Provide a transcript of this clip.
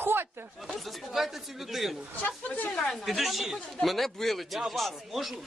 Ходьте. Заспокойте цю людину. Підожди. Мене били тільки що. Я вас можу?